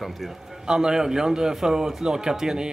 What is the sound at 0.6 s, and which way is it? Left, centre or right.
A man's voice, centre.